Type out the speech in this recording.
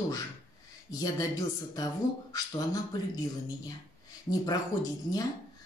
Тоже. Я добился того, что она полюбила меня. Не проходит дня,